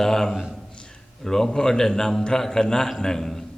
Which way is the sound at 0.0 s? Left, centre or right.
Centre.